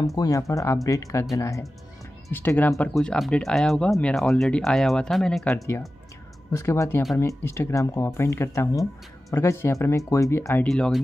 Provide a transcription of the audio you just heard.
को यहाँ पर अपडेट कर देना है। इंस्टाग्राम पर कुछ अपडेट आया होगा, मेरा ऑलरेडी आया हुआ था, मैंने कर दिया। उसके बाद यहाँ पर मैं इंस्टाग्राम को ओपन करता हूँ और गाइस यहाँ पर मैं कोई भी आईडी लॉगिन।